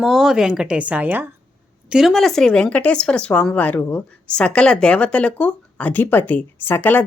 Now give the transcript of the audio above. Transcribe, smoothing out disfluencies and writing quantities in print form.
నమో వెంకటేశాయ. తిరుమల శ్రీ వెంకటేశ్వర స్వామివారు సకల దేవతలకు అధిపతి, సకల.